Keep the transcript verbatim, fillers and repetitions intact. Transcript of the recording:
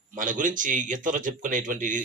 మన గురించి ఇతరులు చెప్పుకునేటువంటి.